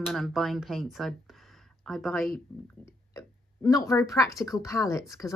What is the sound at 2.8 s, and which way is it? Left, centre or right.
Speech, centre.